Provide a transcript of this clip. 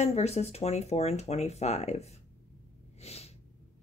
Verses 24 and 25.